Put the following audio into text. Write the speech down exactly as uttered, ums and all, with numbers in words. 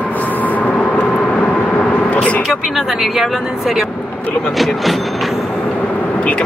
¿Qué, Pues sí. ¿Qué opinas, Daniel? Ya hablando en serio. Tú lo mantienes. Tú le